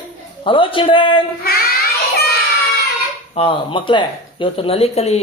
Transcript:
Hello children. ಮಕ್ಕಳೇ, ಇವತ್ತು ನಲಿಕಲಿ.